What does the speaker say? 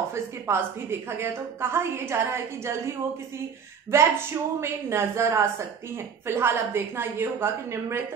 Office के पास भी देखा गया। तो कहा यह जा रहा है कि जल्द ही वो किसी वेब शो में नजर आ सकती हैं। फिलहाल अब देखना ये होगा कि निमृत